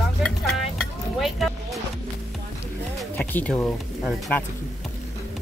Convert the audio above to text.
Taquito, or not taquito.